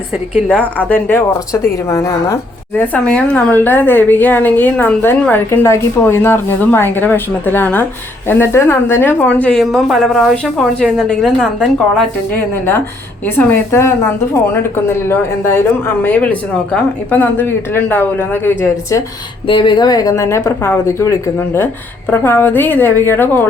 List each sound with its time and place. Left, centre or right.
0.8 s a woman's voice: left
1.9 s a woman's voice: left
2.7 s a woman's voice: left
3.5 s a woman's voice: left
5.3 s a woman's voice: left; by 9.6 s centre
9.6 s a woman's voice: centre
12.3 s a woman's voice: left
19.5 s speech: left
19.9 s a woman's voice: left
20.2 s a woman's voice: left
21.3 s a woman's voice: left